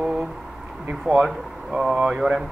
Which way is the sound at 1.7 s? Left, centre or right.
Centre.